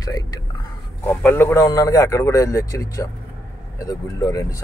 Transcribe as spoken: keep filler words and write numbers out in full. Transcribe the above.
Right. కొంపల్లో కూడా ఉన్నానుగా, అక్కడ కూడా లెక్చర్ ఇచ్చాం ఏదో గుళ్ళో రెండు.